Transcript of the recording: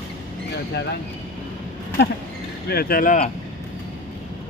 没有车辆，没有车辆啊。